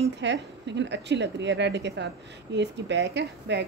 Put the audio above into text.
है, लेकिन अच्छी लग रही है रेड के साथ। ये इसकी बैक है, बैक।